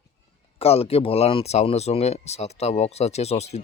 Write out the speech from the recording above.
কালকে ভোলানাথ সাউন্ডের সঙ্গে 7টা বক্স আছে স্বস্তি।